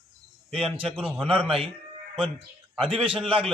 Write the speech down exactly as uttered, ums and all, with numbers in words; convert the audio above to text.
ते यांच्याकडून होणार नाही. पण अधिवेशन लागलं.